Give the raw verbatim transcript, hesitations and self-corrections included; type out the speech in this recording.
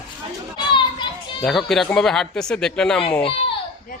দেখো কিরকম ভাবে হাঁটতেছে, দেখলে না আম্মু?